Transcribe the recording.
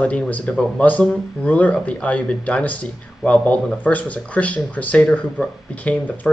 Saladin was a devout Muslim ruler of the Ayyubid dynasty, while Baldwin I was a Christian crusader who became the